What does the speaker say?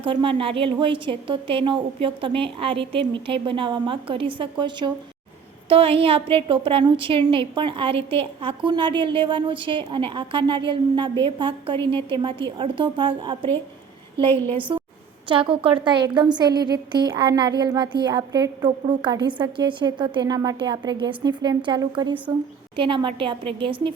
ઘરમાં નારિયેલ હોય છે તો તેનો ઉપયોગ તમે આ રીતે મીઠાઈ બનાવવામાં કરી શકો છો. તો અહીં આપણે ટોપરાનું છીણ નહીં પણ આ રીતે આખું નારિયેલ લેવાનું છે અને આખા નારિયેલના બે ભાગ કરીને તેમાંથી અડધો ભાગ આપણે લઈ લેશું. ચાકુ કરતાં એકદમ સહેલી રીતથી આ નારિયેલમાંથી આપણે ટોપરું કાઢી શકીએ છીએ. તો તેના માટે આપણે ગેસની ફ્લેમ ચાલુ કરીશું. તેના માટે આપણે ગેસની